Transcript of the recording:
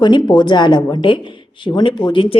కొని పోజాలవు. అంటే శివుని పూజించే.